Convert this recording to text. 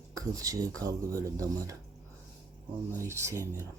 Kılçığı kaldı böyle damarı. Onları hiç sevmiyorum.